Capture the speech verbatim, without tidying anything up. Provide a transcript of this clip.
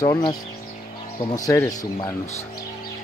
Personas, como seres humanos.